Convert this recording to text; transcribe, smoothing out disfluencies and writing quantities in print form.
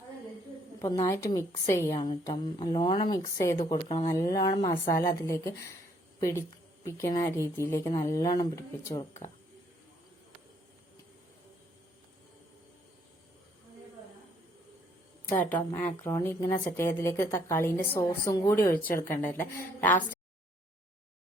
അപ്പോൾ ഒന്നായിട്ട് മിക്സ് ചെയ്യാണ് കേട്ടോ. നല്ലോണം മിക്സ് ചെയ്ത് കൊടുക്കണം. നല്ലോണം മസാല അതിലേക്ക് പിടിപ്പിക്കണ രീതിയിലേക്ക് നല്ലോണം പിടിപ്പിച്ച് കൊടുക്കുക. ഇതാട്ടോ മാക്രോണി ഇങ്ങനെ സെറ്റ് ചെയ്തതിലേക്ക് തക്കാളീന്റെ സോസും കൂടി ഒഴിച്ചെടുക്കേണ്ടതല്ലേ ലാസ്റ്റ്.